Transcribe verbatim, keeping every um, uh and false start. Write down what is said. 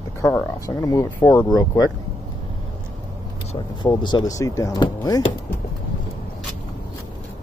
The car off. So I'm gonna move it forward real quick so I can fold this other seat down all the way.